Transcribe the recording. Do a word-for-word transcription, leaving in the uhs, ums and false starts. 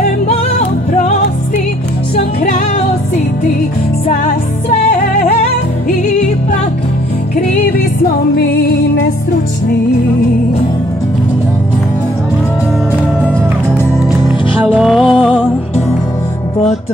Oprosti što krao si ti za sve, ipak krivi smo mi nestručni. Halo,